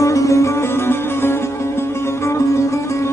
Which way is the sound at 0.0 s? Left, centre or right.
Left.